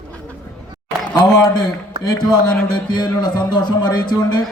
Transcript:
Award ഏറ്റുവാങ്ങാനിവിടെ എത്തിയതിലുള്ള സന്തോഷം അറിയിച്ചുകൊണ്ട്.